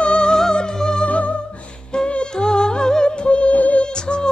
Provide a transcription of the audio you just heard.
애달픈.